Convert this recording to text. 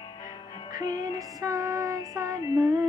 I'd criticize, I'd